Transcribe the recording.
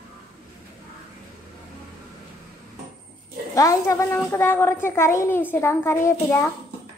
Guys, അപ്പം നമുക്കിതാ കുറച്ച് കറി ലീവ്സ് ഇടാം, കറിവേപ്പില.